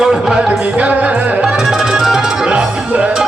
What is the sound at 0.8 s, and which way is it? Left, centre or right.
Music, right.